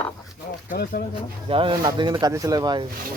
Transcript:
চলো চলো চলো। যাও নাতনি কিন্তু কাজে ছিল ভাই।